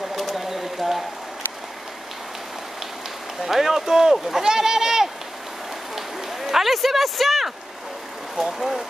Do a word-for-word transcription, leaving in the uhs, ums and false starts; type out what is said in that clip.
Allez Anto! Allez, allez, allez! Allez Sébastien!